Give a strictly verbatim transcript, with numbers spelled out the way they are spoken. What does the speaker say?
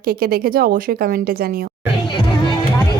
কে কে দেখেছো অবশ্যই কমেন্টে জানিও।